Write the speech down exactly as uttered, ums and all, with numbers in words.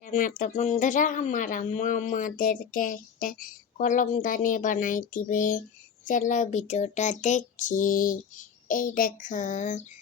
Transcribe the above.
তো বন্ধুরা, আমার আম্মু আমাদেরকে একটা কলমদানি বানাই দিবে। চলো ভিডিওটা দেখি। এই দেখো।